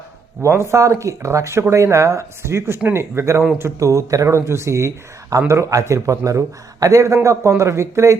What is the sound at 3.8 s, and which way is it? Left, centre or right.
A man's voice, right.